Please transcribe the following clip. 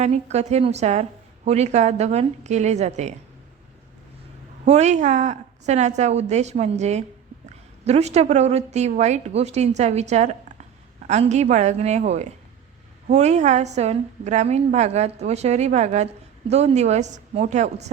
पौराणिक कथेनुसार होलिका दहन केले जाते. होळी हा सणाचा उद्देश म्हणजे दुष्ट प्रवृत्ती, वाईट गोष्टींचा विचार अंगी बाळगणे होय. होळी हा सण ग्रामीण भागात व शहरी भागात 2 दिवस मोठ्या उत्साहात.